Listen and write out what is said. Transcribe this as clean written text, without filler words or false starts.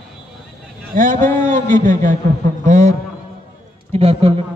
এবং এই জায়গায় খুব সুন্দর ক্লিয়ার করলেন।